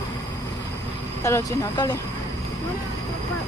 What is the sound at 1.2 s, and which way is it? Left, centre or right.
Speech, centre.